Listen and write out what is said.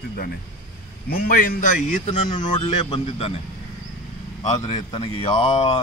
ಇದ್ದಾನೆ. ಮುಂಬೈಯಿಂದ ಈತನನ್ನು ನೋಡಲೇ ಬಂದಿದ್ದಾನೆ. ಆದರೆ ತನಗೆ.